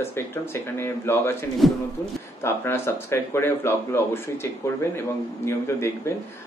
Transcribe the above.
Spectrum, সেখানে blog আছে নিত্য নতুন, তো আপনারা সাবস্ক্রাইব করে ব্লগগুলো অবশ্যই চেক করবেন এবং নিয়মিত দেখবেন।